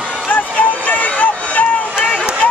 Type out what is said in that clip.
Let's go, D! Up and down, D!